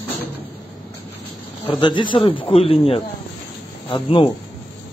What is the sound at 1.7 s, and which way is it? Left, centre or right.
Speech, left.